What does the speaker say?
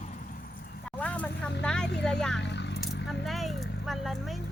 แต่ว่ามันทำได้ทีละอย่างทำได้วันละไม่